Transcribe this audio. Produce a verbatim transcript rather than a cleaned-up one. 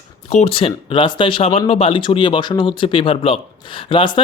করছেন। রাস্তায় সামান্য বালি ছড়িয়ে বসানো হচ্ছে পেভার ব্লক। রাস্তায়।